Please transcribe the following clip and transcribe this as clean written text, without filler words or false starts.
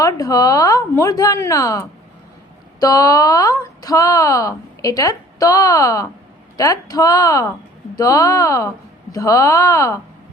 ঢ মূর্ধন্য, ত থ, এটা ত, এটা থ, দ ধ।